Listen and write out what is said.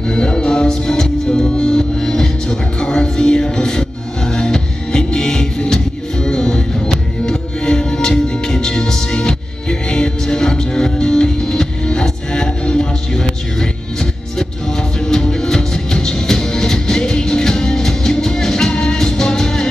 But I lost my teeth along the line, so I carved the apple from my eye and gave it to you for a went away. Blood ran into the kitchen sink, your hands and arms are running pink. I sat and watched you as your rings slipped off and rolled across the kitchen floor. They cut your eyes wide.